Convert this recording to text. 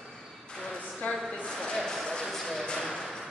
You want to start this way. Yeah, start this way.